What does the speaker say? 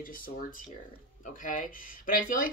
Of Swords here, okay? But I feel like